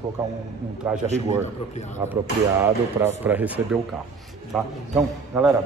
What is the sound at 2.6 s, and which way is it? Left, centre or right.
A man's voice, centre.